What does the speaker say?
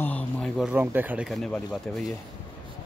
My God, रोंगटे खड़े करने वाली बात है भाई ये।